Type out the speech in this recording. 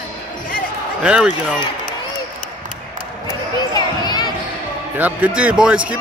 There we go. Yep, good D, boys. Keep